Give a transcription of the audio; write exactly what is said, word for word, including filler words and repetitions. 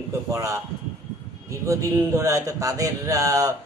করা দীর্ঘদিন ধরে হয়তো তাদের।